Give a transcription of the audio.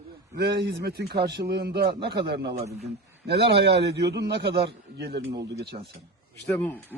Ve hizmetin karşılığında ne kadarını alabildin? Neler hayal ediyordun? Ne kadar gelirin oldu geçen sene? İşte.